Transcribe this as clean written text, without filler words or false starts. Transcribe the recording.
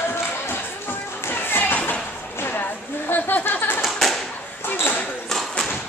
My bad.